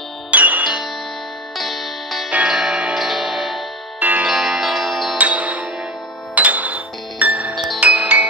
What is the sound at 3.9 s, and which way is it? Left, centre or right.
Music, right.